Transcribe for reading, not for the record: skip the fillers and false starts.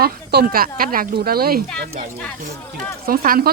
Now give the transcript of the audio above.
ต้มกะกัดดากดูดเอาเลย สงสารคน